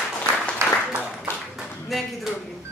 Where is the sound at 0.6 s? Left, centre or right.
Right.